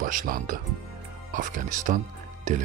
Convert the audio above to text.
Başlandı. Afganistan.